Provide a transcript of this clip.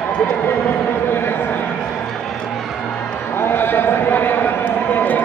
Haya, safari.